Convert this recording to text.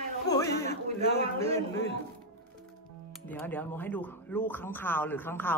อุ้ยลื่นลื่นลื่น เดี๋ยวโมให้ดูลูกค้างคาวหรือค้างคาว